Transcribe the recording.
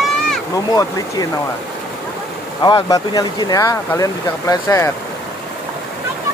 Lumut, licin, awas. Awas, batunya licin ya, kalian bisa kepleset.